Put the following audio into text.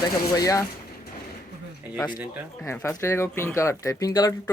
দেখাবো ভাইয়া। এই যে ডিজাইনটা। হ্যাঁ, ফার্স্টে দেখাবো পিঙ্ক কালারটা। পিঙ্ক কালারটা।